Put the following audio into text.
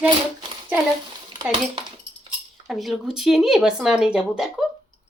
যাই হোক, চলো তাহলে আমি এগুলো গুছিয়ে নিয়ে এবার স্নানে যাবো। দেখো।